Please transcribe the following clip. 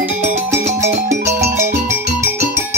(no speech)